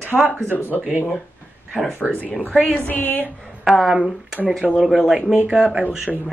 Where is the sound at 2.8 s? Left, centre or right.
Left.